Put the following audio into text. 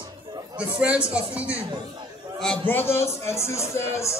The Friends of Ndigbo, our brothers and sisters.